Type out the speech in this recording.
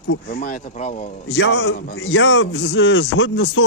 Ви маєте право. Я згодно з того.